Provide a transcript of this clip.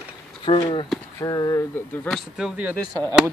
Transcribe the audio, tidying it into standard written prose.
For the versatility of this, I would